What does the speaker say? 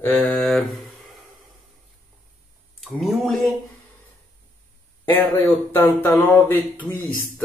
Mühle R89 Twist.